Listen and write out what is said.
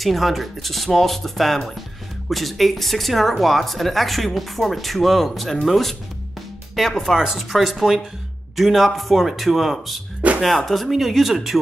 1600. It's the smallest of the family, which is 1600 watts, and it actually will perform at 2 ohms. And most amplifiers at this price point do not perform at 2 ohms. Now, it doesn't mean you'll use it at 2